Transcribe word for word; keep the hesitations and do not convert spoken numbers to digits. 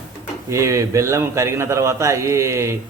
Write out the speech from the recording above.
ఈ బెల్లం కరిగిన తర్వాత ఈ.